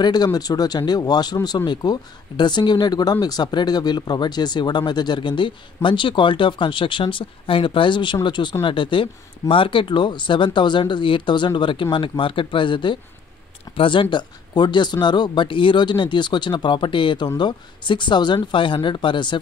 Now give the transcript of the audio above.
సపరేట్గా మీరు చూడవచ్చండి. వాష్రూమ్స్ మీకు డ్రెస్సింగ్ యూనిట్ కూడా మీకు సపరేట్గా వీళ్ళు ప్రొవైడ్ చేసి ఇవ్వడం అయితే జరిగింది. మంచి quality of constructions and price విషయంలో చూసుకున్నట్టయితే మార్కెట్లో 7,000 8,000 వరకు మనకి మార్కెట్ ప్రైస్ అయితే ప్రజెంట్ కోట్ చేస్తున్నారు. బట్ ఈ రోజు నేను తీసుకొచ్చిన ప్రాపర్టీ ఏదైతే ఉందో 6,500 పర్ SF.